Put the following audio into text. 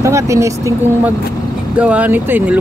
Ito nga, tinesting kong maggawa nito eh.